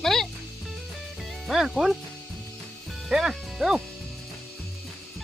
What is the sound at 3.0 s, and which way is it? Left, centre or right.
Speech, centre.